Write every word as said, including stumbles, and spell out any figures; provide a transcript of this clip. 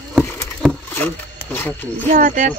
Giờ.